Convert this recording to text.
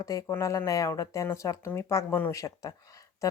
ते कोणाला नाही आवडत, त्यानुसार तुम्ही पाक बनवू शकता. तर.